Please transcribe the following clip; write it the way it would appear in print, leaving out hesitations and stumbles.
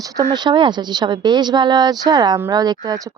তোমরা সবাই? আশা করছি সবাই বেশ ভালো আছো, আর আমরাও দেখতে পাচ্ছ।